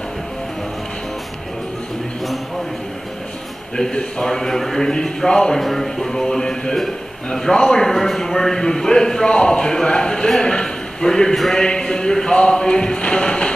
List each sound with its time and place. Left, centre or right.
3.9 s a man's voice: centre